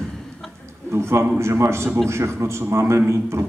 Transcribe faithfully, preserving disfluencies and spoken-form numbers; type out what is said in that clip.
Doufám, že máš s sebou všechno, co máme mít pro